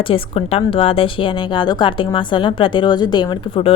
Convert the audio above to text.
చేసుకుంటాం. ద్వాదశి అనే కాదు, కార్తీక మాసంలో ప్రతిరోజు దేవుడికి ఫోటో.